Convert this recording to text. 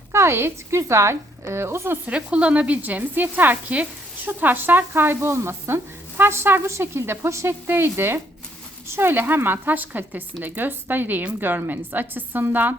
Gayet güzel, uzun süre kullanabileceğimiz, yeter ki şu taşlar kaybolmasın. Taşlar bu şekilde poşetteydi. Şöyle hemen taş kalitesini de göstereyim görmeniz açısından.